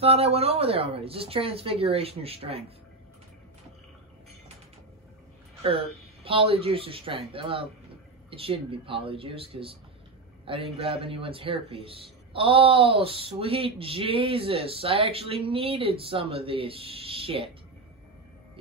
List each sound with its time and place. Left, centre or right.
0.0 s speech: right
5.6 s speech: right